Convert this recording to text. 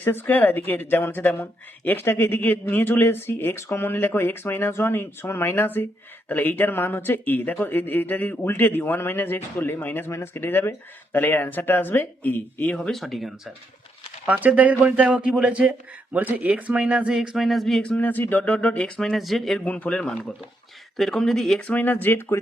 Square, এদিকে যেমন আছে তেমন, এক্সটাকে এদিকে নিয়ে চলে এসেছি, এক্স কমন দেখো, x minus one সমান মাইনাস এ, তাহলে এইটার মান হচ্ছে এ। দেখো, এটাকে উল্টে দিই, one minus x করলে মাইনাস মাইনাস কেটে যাবে, তাহলে এর অ্যান্সারটা আসবে এ। এ হবে সঠিক অ্যান্সার। পাঁচের দাগের গণিত দেখো কি বলেছে? বলেছে x minus a, x minus b, x minus c dot dot dot x minus z এর গুণফলের মান কত? তো এরকম যদি x minus Z করি।